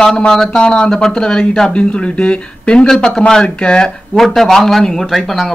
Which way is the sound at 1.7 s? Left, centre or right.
Left.